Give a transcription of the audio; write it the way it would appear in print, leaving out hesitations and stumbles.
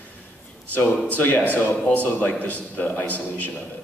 So also like just the isolation of it.